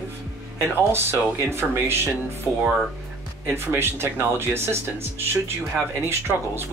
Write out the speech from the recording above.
And also information for information technology assistance should you have any struggles.